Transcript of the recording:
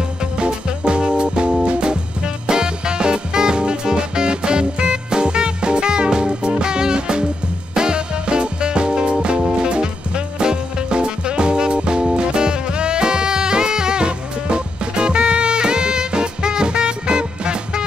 (no speech)